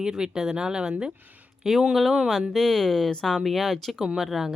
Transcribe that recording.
உயிர் விட்டதுனால வந்து இவங்களும் வந்து சாமியாக வச்சு கும்பிட்றாங்க.